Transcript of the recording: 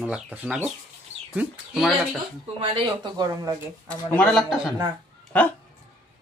লাগতাছে না গো? হুম, তোমার লাগতাছে? তোমারই অত গরম লাগে, আমার তোমারে লাগতাছে না? না। হ্যাঁ।